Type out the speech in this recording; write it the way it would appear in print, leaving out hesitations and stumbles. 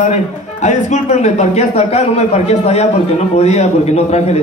Ay, disculpen, me parqué hasta acá, no me parqué hasta allá porque no podía, porque no traje.